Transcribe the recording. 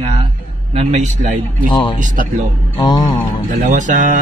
Na may slide, which is tatlo. Oh. Dalawa sa